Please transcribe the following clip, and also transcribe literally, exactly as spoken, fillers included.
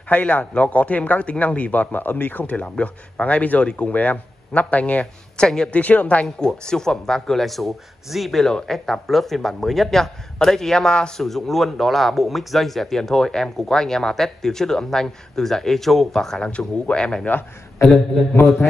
Hay là nó có thêm các tính năng reverb mà âm ly không thể làm được. Và ngay bây giờ thì cùng với em nắp tai nghe trải nghiệm tiếng chất âm thanh của siêu phẩm vang cơ lai số gi bê lờ ét tám Plus phiên bản mới nhất nhá. Ở đây thì em uh, sử dụng luôn đó là bộ mic dây rẻ tiền thôi. Em cùng các anh em uh, test tiếng chất lượng âm thanh từ giải Echo và khả năng chống hú của em này nữa. Một hai.